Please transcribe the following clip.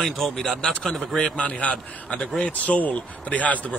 Told me that. That's kind of a great man he had, and the great soul that he has, the